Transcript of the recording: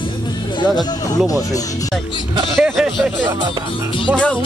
ठुलो भयो।